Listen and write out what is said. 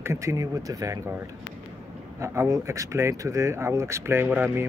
Continue with the Vanguard. I will explain what I mean.